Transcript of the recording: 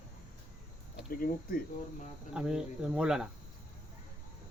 আপনি কি মুফতি? আমি মৌলানা।